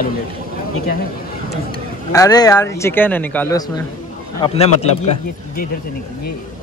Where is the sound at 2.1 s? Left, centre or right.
Centre.